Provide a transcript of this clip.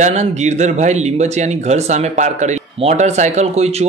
આનંદ ગિરધરભાઈ લિંબાચિયાની ઘર સામે પાર્ક કરેલી મોટરસાયકલ કોઈ ચોર.